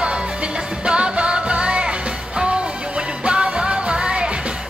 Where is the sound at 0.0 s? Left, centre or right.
Right.